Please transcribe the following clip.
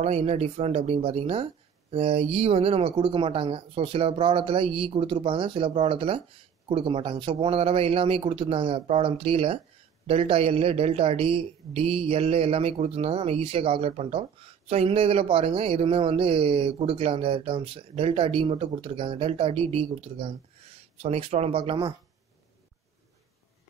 என்ன டிஃப்ரெண்ட் அப்படின்னு பார்த்தீங்கன்னா, இ வந்து நம்ம கொடுக்க மாட்டாங்க. ஸோ சில ப்ராப்ளத்தில் இ கொடுத்துருப்பாங்க, சில ப்ராப்ளத்தில் கொடுக்க மாட்டாங்க. ஸோ போன தடவை எல்லாமே கொடுத்துருந்தாங்க. Problem 3ல் delta L, delta D, DL எல்லாமே கொடுத்துருந்தாங்க. நம்ம ஈஸியாக கால்குலேட் பண்ணிட்டோம். ஸோ இந்த இதில் பாருங்கள், எதுவுமே வந்து கொடுக்கல. அந்த terms delta D மட்டும் கொடுத்துருக்காங்க, delta D D கொடுத்துருக்காங்க. So next problem பார்க்கலாமா?